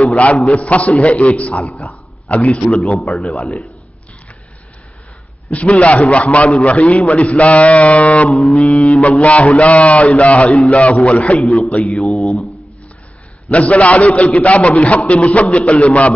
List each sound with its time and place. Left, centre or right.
0.0 s a sound: left
0.5 s a man's voice: left
3.0 s mantra: centre
5.5 s a man's voice: left
8.3 s mantra: centre
9.2 s a man's voice: left
11.4 s a man's voice: centre
11.7 s a man's voice: left
12.0 s mantra: centre
13.5 s a man's voice: left